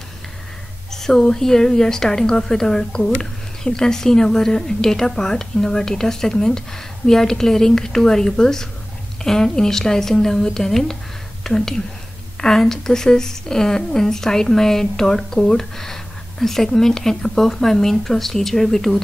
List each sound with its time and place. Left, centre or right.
0.9 s a woman's voice: centre